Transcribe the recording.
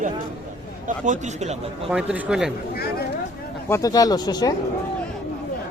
35 করলাম ভাই। 35 করলেন। কত চাইলো শেষে?